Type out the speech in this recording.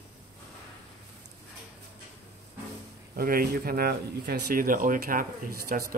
Okay, you can see the oil cap is just